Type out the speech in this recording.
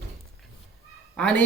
आणि.